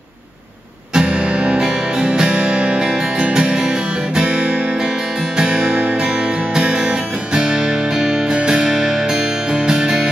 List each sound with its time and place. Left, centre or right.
0.9 s music: right